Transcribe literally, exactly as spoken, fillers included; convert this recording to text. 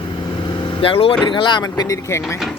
อยากรู้ว่าดินข้างล่างมันเป็นดินแข็งไหม